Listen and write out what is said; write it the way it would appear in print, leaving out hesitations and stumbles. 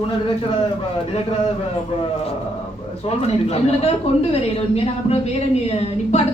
Director solve பண்ணிருக்கலாம். எங்களுக்கு கொண்டு வரையில உண்மையா நாங்க அப்புறம் வேலை நிப்பாட்ட.